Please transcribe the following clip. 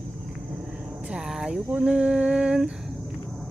자, 요거는.